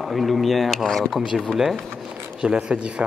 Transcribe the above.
Une lumière comme je voulais. Je l'ai fait différemment.